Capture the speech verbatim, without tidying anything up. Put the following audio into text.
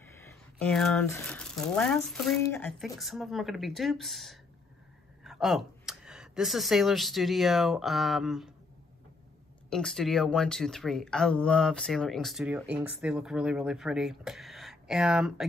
And the last three, I think some of them are gonna be dupes. Oh, this is Sailor Studio, um, Ink Studio one two three. I love Sailor Ink Studio inks. They look really, really pretty. Um,